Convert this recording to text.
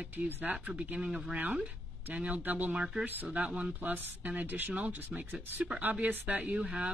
Like to use that for beginning of round. Daniel double markers, so that one plus an additional just makes it super obvious that you have